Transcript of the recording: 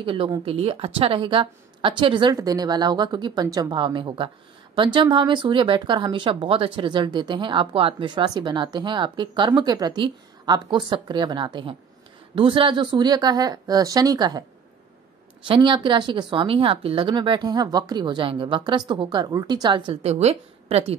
के लोगों के लिए अच्छा रहेगा, अच्छे रिजल्ट देने वाला होगा, क्योंकि पंचम भाव में होगा। पंचम भाव में सूर्य बैठकर हमेशा बहुत अच्छे रिजल्ट देते हैं, आपको आत्मविश्वासी बनाते हैं, आपके कर्म के प्रति आपको सक्रिय बनाते हैं। दूसरा जो सूर्य का है, शनि का है, शनि आपकी राशि के स्वामी हैं, आपकी लग्न में बैठे हैं, वक्री हो जाएंगे, वक्रस्थ होकर उल्टी चाल चलते हुए प्रतीत।